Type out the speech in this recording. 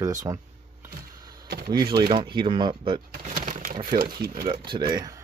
For this one. We usually don't heat them up, but I feel like heating it up today.